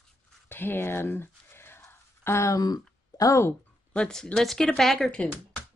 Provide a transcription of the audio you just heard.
10. Oh, let's get a bag or two.